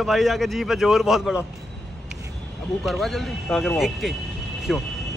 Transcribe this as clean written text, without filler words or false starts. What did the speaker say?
भाई आके जी पे जोर बहुत बड़ा। अब वो करवा जल्दी। क्या करवाऊं? एक के। क्यों?